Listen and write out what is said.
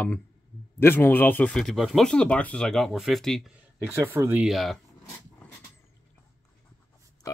This one was also 50 bucks. Most of the boxes I got were 50, except for the